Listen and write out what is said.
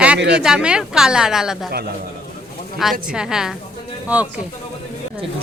একই দামের, কালার আলাদা। কালার আলাদা। আচ্ছা, হ্যাঁ, ওকে।